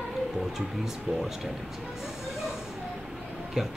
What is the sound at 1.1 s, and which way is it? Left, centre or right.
Speech, centre.